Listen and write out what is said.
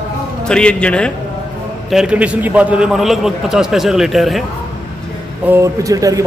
3 engine है। Tyre condition की बात करें मानो लगभग 50 पैसे अगले टायर हैं और पिछले टायर की।